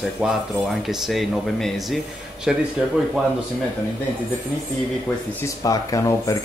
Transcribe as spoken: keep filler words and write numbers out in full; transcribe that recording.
quattro, anche sei, nove mesi, c'è il rischio che poi quando si mettono i denti definitivi questi si spaccano perché